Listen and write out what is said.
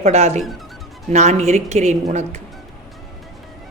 பயப்படாதே, நான் இருக்கிறேன் உனக்கு.